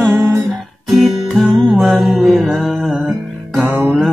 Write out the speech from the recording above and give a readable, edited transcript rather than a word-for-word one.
คิดถึงวันเวลา เก่าแล